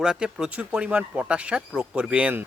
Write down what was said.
গোড়াতে প্রচুর পরিমাণ পটাশ সার প্রয়োগ করবেন।